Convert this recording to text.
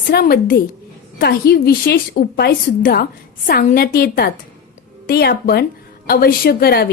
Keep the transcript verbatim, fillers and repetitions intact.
शास्त्रामध्ये काही विशेष उपाय सुद्धा सांगण्यात येतात, ते आपण अवश्य करावे.